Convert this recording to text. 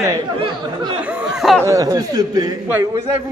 Just a bit. Wait, was everyone?